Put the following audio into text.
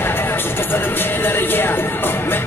Cause of the man of the year.